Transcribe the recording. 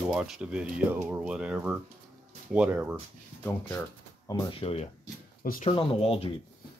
Watched a video or whatever. Whatever. Don't care. I'm going to show you. Let's turn on the WALLJEEP.